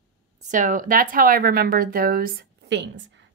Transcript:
So that's how I remember those things.